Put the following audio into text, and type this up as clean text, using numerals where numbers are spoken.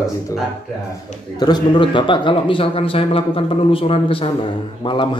Gitu. Ada seperti itu. Terus menurut Bapak kalau misalkan saya melakukan penelusuran ke sana malam